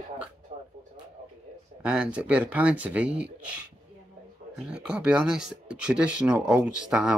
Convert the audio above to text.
And we had a pint of each. And I've got to be honest, traditional old style.